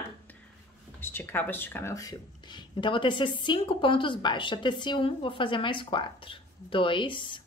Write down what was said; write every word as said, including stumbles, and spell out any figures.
Esticar, vou esticar meu fio. Então, vou tecer cinco pontos baixos. Já teci um, vou fazer mais quatro. Dois.